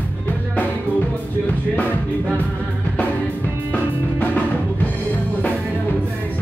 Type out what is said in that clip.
咬下一口我就全明白。可不可以让我再。